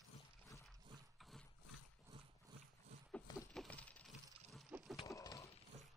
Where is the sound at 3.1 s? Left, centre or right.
Centre.